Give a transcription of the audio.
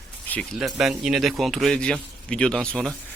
Bu şekilde. Ben yine de kontrol edeceğim videodan sonra.